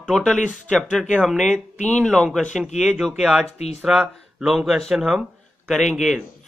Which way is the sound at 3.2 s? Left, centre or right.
Centre.